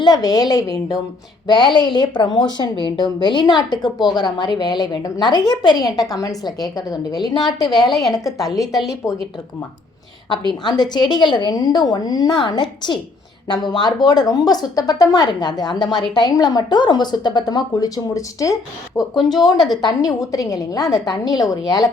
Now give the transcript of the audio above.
வேலை வேண்டும், வேலையிலே ப்ரமோஷன் வேண்டும், வெளிநாட்டுக்கு போகிற மாதிரி வேலை வேண்டும். நிறைய பேர் என்கிட்ட கமெண்ட்ஸில் கேட்குறது உண்டு, வெளிநாட்டு வேலை எனக்கு தள்ளி தள்ளி போய்கிட்டு இருக்குமா அப்படின்னு. அந்த செடிகள் ரெண்டும் ஒன்றா அணைச்சி நம்ம மார்போடு ரொம்ப சுத்தபத்தமாக இருங்க. அந்த மாதிரி டைமில் மட்டும் ரொம்ப சுத்தபத்தமாக குளித்து முடிச்சுட்டு கொஞ்சோண்டு அந்த தண்ணி ஊற்றுறீங்க இல்லைங்களா, அந்த தண்ணியில் ஒரு ஏலக்காய்.